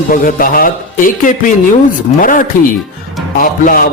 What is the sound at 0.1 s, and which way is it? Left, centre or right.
Speech, left.